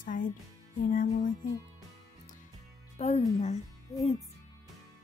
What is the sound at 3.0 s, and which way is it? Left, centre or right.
A woman's voice, left.